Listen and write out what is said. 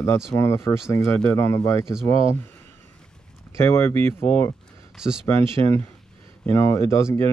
That's one of the first things I did on the bike as well. KYB full suspension. You know, it doesn't get